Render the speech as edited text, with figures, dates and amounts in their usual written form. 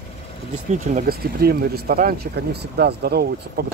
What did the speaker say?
Действительно гостеприимный ресторанчик, они всегда здороваются по.